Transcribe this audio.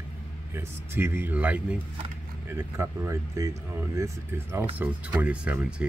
It's TV Lightning, and the copyright date on this is also 2017.